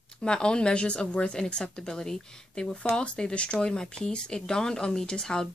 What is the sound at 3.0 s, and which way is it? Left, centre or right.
Speech, left.